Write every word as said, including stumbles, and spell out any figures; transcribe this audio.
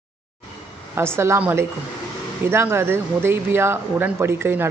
அஸ்ஸலாமு அலைக்கும். இதாங்க அது ஹுதைபியா உடன்படிக்கை.